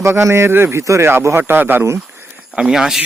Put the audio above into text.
বাগানের ভিতরে আবহাওয়াটা দারুণ। আমি আসি।